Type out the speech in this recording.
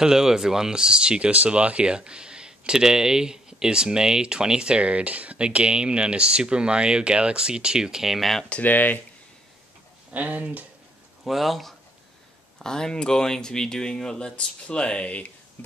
Hello everyone, this is Chicoslovakia. Today is May 23rd. A game known as Super Mario Galaxy 2 came out today. And, well, I'm going to be doing a Let's Play.